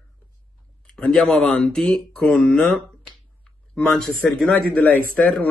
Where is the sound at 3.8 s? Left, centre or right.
Centre.